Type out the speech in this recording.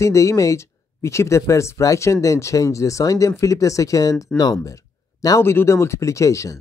In the image, we keep the first fraction, then change the sign, then flip the second number. Now we do the multiplication.